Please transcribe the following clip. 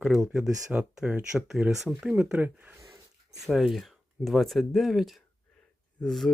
Крил 54 см, цей 29 з.